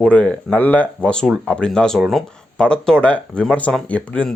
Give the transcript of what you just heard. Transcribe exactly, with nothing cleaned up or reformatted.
ஒரு நல்ல வசூல் அப்படின்னு தான் சொல்லணும். படத்தோட விமர்சனம் எப்படி.